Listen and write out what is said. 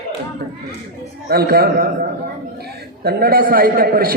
ನಾಲ್ಕ, ಕನ್ನಡ ಸಾಹಿತ್ಯ ಪರಿಷತ್.